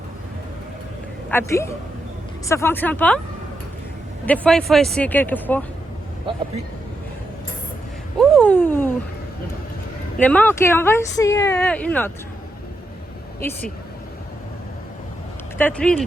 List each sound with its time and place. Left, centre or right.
1.3 s speech: centre
4.3 s speech: centre
8.2 s a sound: centre
10.2 s speech: centre
15.5 s speech: centre